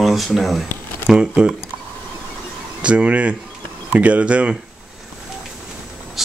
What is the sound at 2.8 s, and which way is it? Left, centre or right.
Speech, right.